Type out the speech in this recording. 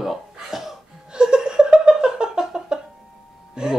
よ。